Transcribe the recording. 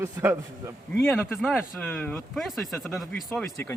Ні, ну ти знаєш, відписуйся, це на твоїй совісті,